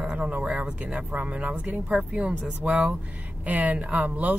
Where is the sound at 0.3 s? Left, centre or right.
Centre.